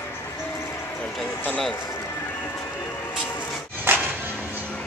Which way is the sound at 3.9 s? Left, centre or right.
Right.